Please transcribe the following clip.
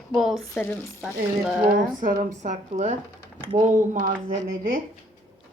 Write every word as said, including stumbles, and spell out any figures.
Bol sarımsaklı. Evet, bol sarımsaklı, bol malzemeli.